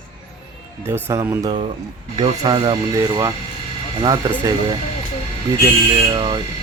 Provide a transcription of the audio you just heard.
ದೇವಸ್ಥಾನದ ಮುಂದೆ ಇರುವ ಅನಾಥರ ಸೇವೆ, ಬೀದಿಯಲ್ಲಿ.